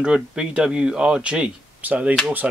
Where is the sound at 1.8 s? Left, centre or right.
Right.